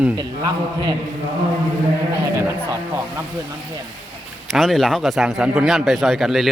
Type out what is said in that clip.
เป็นลำแคน ไปให้แบบมันสอดคล้องลำเพลินลำแคน เอานี่ล่ะ เฮาก็สร้างสรรค์ผลงานไปซอยกันเรื่อยๆ